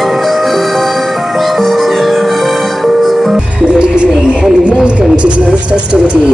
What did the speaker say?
Good evening and welcome to tonight's festivities.